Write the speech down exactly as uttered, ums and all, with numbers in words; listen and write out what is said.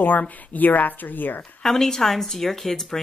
Year after year. How many times do your kids bring